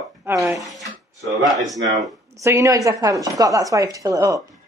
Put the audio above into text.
All right. So that is now... So you know exactly how much you've got, that's why you have to fill it up.